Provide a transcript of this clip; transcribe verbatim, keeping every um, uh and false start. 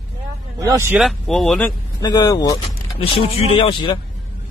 我钥匙呢？我我那那个我那修车的钥匙呢？